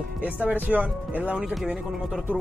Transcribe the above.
Esta versión es la única que viene con un motor turbo.